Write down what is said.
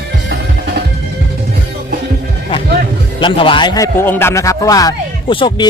ลำถวายให้ปู่องค์ดำนะครับ เพราะว่าผู้โชคดี